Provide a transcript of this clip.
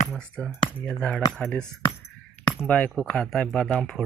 मस्त या झाडाखालीच बायको खाताय बदाम फोड.